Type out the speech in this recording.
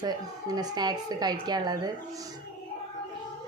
ഇങ്ങനെ സ്നാക്സ് കഴിക്കാനുള്ളത്.